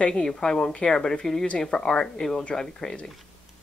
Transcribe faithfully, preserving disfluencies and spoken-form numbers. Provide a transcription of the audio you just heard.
Taking, you probably won't care, but if you're using it for art, it will drive you crazy.